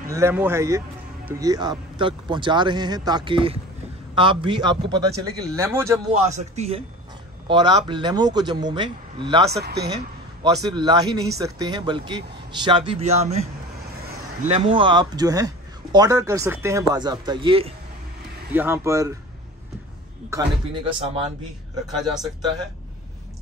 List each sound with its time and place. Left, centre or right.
0.1 s speech: centre
6.3 s speech: centre
9.5 s speech: right
10.4 s speech: centre
20.2 s speech: centre
21.9 s a man's voice: centre